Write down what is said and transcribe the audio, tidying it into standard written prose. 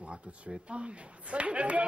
À tout de suite. Oh,